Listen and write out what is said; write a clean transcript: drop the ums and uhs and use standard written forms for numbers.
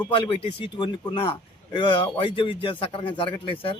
రూపాయలు పెట్టి సీటు కొనుక్కున్న వైద్య విద్య సక్రమంగా జరగట్లేదు సార్.